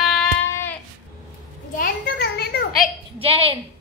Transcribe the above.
जय हिंद तो करने दो। जय हिंद।